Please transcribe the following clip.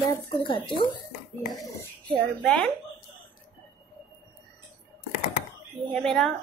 मैं आपको दिखाती हूँ हेयर बैंड। ये है मेरा।